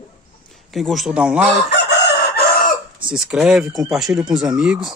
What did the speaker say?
Quem gostou, dá um like, se inscreve, compartilha com os amigos.